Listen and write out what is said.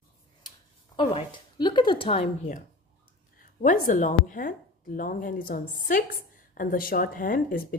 Alright, look at the time here. Where's the long hand? The long hand is on 6 and the short hand is